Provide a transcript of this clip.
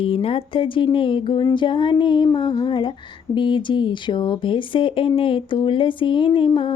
નાથજીને ગુંજાની માળા, બીજી શોભે છે એને તુલસીની.